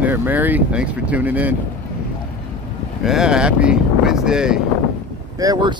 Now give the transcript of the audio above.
There, Mary, thanks for tuning in. Yeah, happy Wednesday. Yeah, it works.